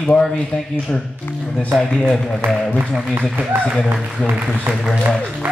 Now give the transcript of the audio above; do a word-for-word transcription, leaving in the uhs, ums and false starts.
Barbie, thank you for, for this idea of, of uh, original music, putting this together. Really appreciate it very much.